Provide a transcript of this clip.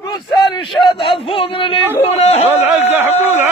وسالي شاد عضفوض اللي يقولها. العز حبول.